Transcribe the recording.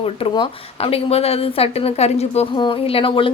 விட்டுருவோம். அப்படிங்கும்போது அது சட்டுன்னு கரிஞ்சு போகும், இல்லைன்னா ஒழுங்காக.